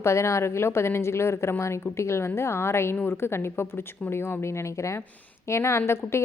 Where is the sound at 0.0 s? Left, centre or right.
Left.